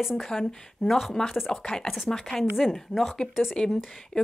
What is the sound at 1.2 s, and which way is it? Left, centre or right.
A woman's voice, centre.